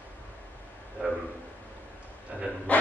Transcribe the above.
And then